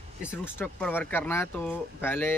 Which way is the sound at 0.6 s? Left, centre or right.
Centre.